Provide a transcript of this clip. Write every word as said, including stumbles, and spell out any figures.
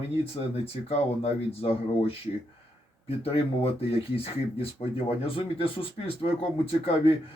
Мені це не цікаво навіть за гроші. Підтримувати якісь хибні сподівання. Розумієте, суспільство, якому цікаві.